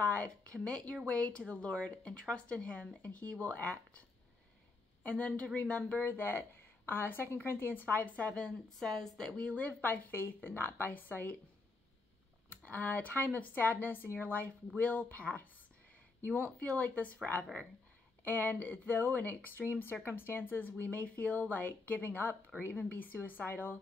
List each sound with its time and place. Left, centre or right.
0.0 s a woman's voice: left
5.0 s a woman's voice: left
6.0 s a woman's voice: left
8.7 s speech: centre
9.4 s a woman's voice: left
12.4 s a woman's voice: left